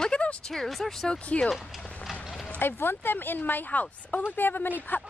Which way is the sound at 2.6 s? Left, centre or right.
Left.